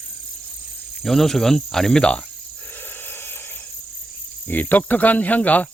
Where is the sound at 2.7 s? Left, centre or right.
Left.